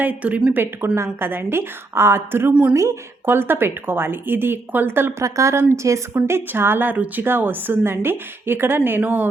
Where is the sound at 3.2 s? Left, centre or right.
Right.